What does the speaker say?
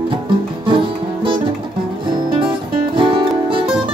(no speech)